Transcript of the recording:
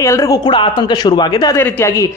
ಎಲ್ರಿಗೂ ಕೂಡ ಆತಂಕ ಶುರುವಾಗಿದೆ. ಅದೇ ರೀತಿಯಾಗಿ